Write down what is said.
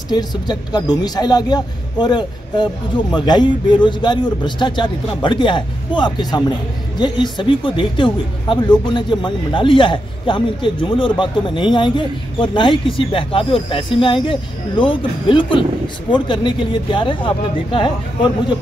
State subject का domicile आ गया और जो महंगाई, बेरोजगारी और भ्रष्टाचार इतना बढ़ गया है वो आपके सामने है। ये इस सभी को देखते हुए अब लोगों ने जो मन बना लिया है कि हम इनके जुमलों और बातों में नहीं आएंगे और ना ही किसी बहकावे और पैसे में आएंगे। लोग बिल्कुल सपोर्ट करने के लिए तैयार है, आपने देखा है। और मुझे।